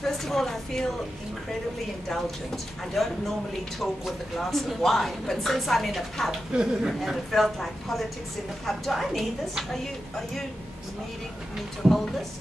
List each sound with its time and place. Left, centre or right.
0.0 s a woman's voice: centre
2.0 s speech: centre
6.5 s speech: centre
6.9 s speech: centre
11.8 s speech: centre